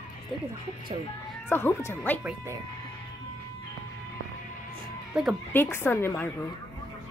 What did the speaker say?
I think it's a whole bunch of light right there. Like a big sun in my room.